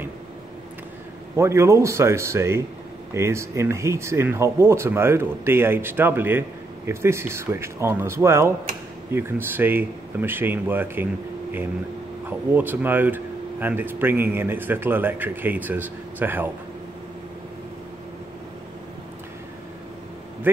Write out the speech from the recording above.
What you'll also see is in heat in hot water mode, or DHW, if this is switched on as well, you can see the machine working in hot water mode, and it's bringing in its little electric heaters to help.